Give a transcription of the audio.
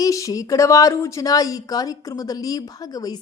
ಶೇಕಡವಾರು ಜನ ಈ ಕಾರ್ಯಕ್ರಮದಲ್ಲಿ ಭಾಗವಹಿಸಿ.